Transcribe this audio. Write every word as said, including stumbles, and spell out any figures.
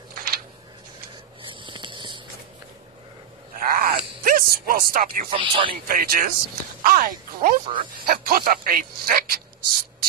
Ah, this will stop you from turning pages. I, Grover, have put up a thick,